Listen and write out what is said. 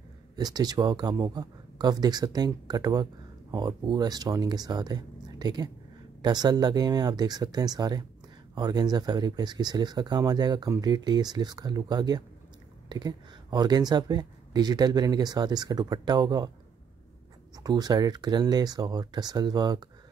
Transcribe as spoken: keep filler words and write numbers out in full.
Stitch हुआ काम होगा। कफ देख सकते हैं, कटवर्क और पूरा स्टोनिंग के साथ है, ठीक है। टसल लगे हुए हैं आप देख सकते हैं सारे। ऑर्गेन्जा फैब्रिक पे इसकी स्लीव्स का काम आ जाएगा कम्प्लीटली। ये स्लीव्स का लुक आ गया, ठीक है। ऑर्गेन्जा पे डिजिटल प्रिंट के साथ इसका दुपट्टा होगा, टू साइडेड किरण लेस और टसल वर्क।